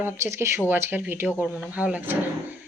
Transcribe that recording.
ভাবছি আজকে শো, আজকে আর ভিডিও করবো না, ভালো লাগছে না।